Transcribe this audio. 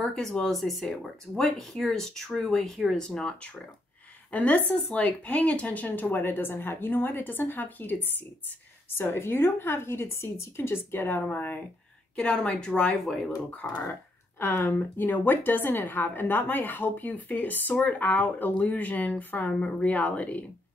Work as well as they say it works? What here is true, what here is not true? And this is like paying attention to what it doesn't have. You know what? It doesn't have heated seats. So if you don't have heated seats, you can just get out of my driveway, little car. You know, what doesn't it have? And that might help you sort out illusion from reality.